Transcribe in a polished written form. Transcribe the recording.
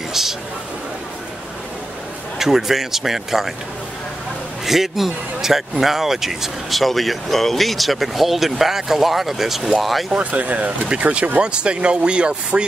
To advance mankind. Hidden technologies. So the elites have been holding back a lot of this. Why? Of course they have. Because once they know we are free.